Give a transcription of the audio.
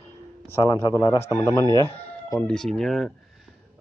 Salam satu laras teman-teman ya. Kondisinya.